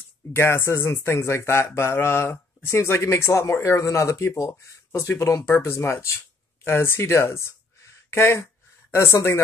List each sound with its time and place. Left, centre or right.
0.3 s speech: left